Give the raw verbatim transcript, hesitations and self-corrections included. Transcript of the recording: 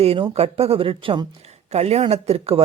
கற்பக விருட்சம் கல்யாணத்திற்கு.